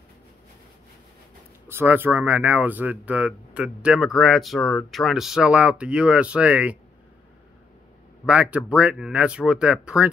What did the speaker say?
So that's where I'm at now, is that the Democrats are trying to sell out the USA back to Britain. That's what that prince.